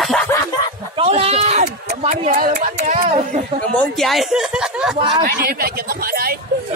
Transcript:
Cố lên. Làm bánh về, làm bánh về. Còn 4 giây. Hai em lại chụp tấm hình đi.